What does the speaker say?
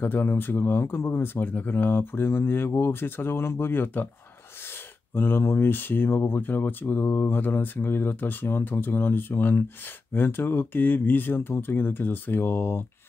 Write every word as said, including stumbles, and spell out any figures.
가득한 음식을 마음껏 먹으면서 말이다. 그러나 불행은 예고 없이 찾아오는 법이었다. 어느 날 몸이 심하고 불편하고 찌부둥하다는 생각이 들었다. 심한 통증은 아니지만 왼쪽 어깨에 미세한 통증이 느껴졌어요.